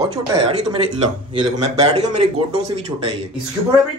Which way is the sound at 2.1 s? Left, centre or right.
Right.